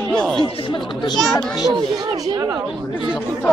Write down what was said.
ما تقدرش.